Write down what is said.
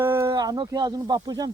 अनोखे अजून बापूजान.